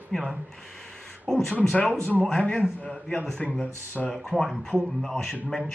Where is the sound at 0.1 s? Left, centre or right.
Centre.